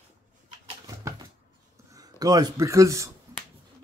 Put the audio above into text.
Guys, because